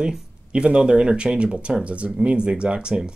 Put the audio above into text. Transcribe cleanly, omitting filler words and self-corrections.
Even though they're interchangeable terms, it means the exact same